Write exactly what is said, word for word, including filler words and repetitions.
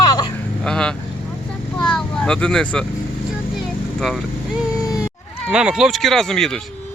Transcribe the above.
Ага. На Дениса. Добре. Мама, хлопчики разом їдуть.